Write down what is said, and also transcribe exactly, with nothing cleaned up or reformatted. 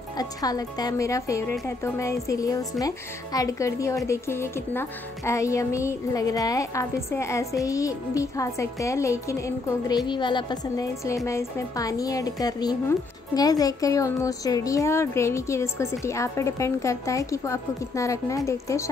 अच्छा लगता है, मेरा फेवरेट है, तो मैं इसीलिए उसमें ऐड कर दी। और देखिए ये कितना यमी लग रहा है। आप इसे ऐसे ही भी खा सकते हैं, लेकिन इनको ग्रेवी वाला पसंद है इसलिए मैं इसमें पानी ऐड कर रही हूँ। Guys, egg curry almost ready है और ग्रेवी की विस्कोसिटी आप पे डिपेंड करता है कि वो आपको कितना रखना है। देखते हैं।